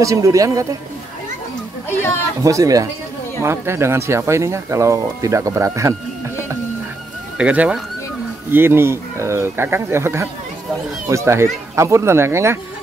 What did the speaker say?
Musim durian kata? Iya. Musim ya. Maaf deh, dengan siapa ininya kalau tidak keberatan? Dengan siapa? Yeni. Kakang siapa, Kang? Mustahid. Ampun ya, Kang ya.